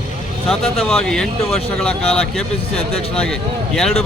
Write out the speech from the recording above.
ಸತತವಾಗಿ 8 ವರ್ಷಗಳ ಕಾಲ ಕೆಪಿಸಿಸಿ ಅಧ್ಯಕ್ಷರಾಗಿ ಎರಡು.